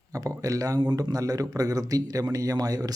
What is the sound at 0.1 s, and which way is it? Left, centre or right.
Speech, right.